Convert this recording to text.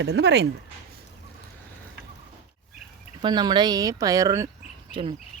എന്ന് പറയുന്നത്. അപ്പം നമ്മുടെ ഈ പയറിൻ.